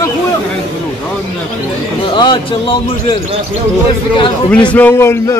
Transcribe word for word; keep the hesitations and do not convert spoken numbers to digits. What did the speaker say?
آه اللهم بارك. وبالنسبة هو.